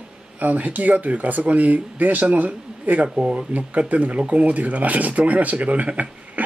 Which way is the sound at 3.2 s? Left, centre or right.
Right.